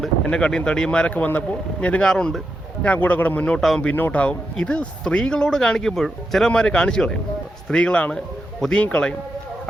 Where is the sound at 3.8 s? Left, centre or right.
Left.